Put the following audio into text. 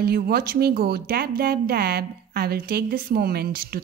While you watch me go dab dab dab, I will take this moment to